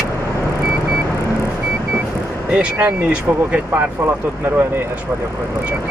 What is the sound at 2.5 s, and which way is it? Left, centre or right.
Speech, centre.